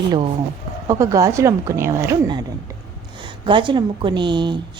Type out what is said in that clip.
లో ఒక గాజులు అమ్ముకునేవారు ఉన్నాడంట. గాజులు అమ్ముకునే.